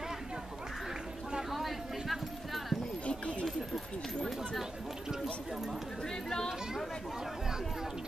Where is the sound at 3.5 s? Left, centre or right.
Centre.